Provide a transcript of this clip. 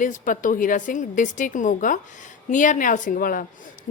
Patto Hira Singh, district Moga, near Nihal Singh Wala.